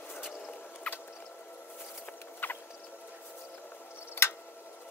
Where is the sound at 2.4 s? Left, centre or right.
Left.